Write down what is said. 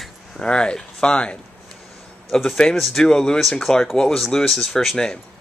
All right, fine. Of the famous duo Lewis and Clark, what was Lewis's first name?